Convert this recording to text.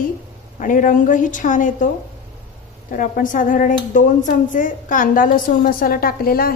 आणि रंगही छान येतो. तर आपण साधारण एक 2 चमचे कांदा लसूण मसाला टाकलेला आहे.